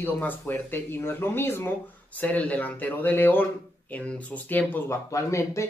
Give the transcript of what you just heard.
Más fuerte y no es lo mismo ser el delantero de León en sus tiempos o actualmente.